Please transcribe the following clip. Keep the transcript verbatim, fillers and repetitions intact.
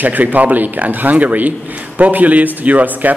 Czech Republic and Hungary, populist Eurosceptic.